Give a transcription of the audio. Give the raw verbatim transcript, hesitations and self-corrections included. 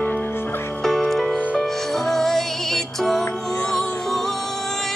I don't.